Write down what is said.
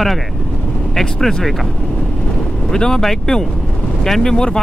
फर्क है express way का। अभी तो मैं बाइक पे हूँ, can be more.